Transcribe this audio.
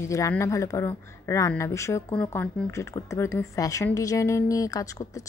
যদি রান্না ভালো পারো, রান্না বিষয়ক কোনো কন্টেন্ট ক্রিয়েট করতে পারো। তুমি ফ্যাশন ডিজাইনার নিয়ে কাজ করতে।